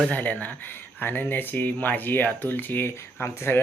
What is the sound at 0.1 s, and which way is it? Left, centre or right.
A man's voice, left.